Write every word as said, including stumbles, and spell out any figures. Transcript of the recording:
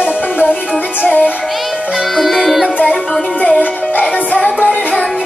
나쁜 거니 도대체? 본능을 난 따를 뿐인데 빨간 사과를 한 입.